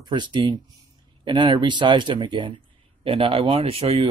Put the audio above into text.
Pristine, and then I resized them again. And I wanted to show you